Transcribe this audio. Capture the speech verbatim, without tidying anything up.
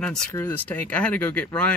Unscrew this tank. I had to go get Ryan.